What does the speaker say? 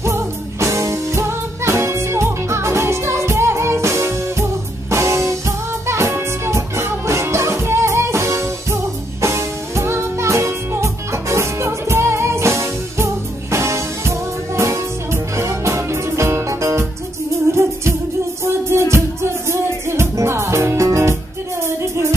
Would come back once more. I wish those days would come back once more. I wish those days would come back once more. I wish those days would come back once more. Come on, do do do do do do do do do do do do do.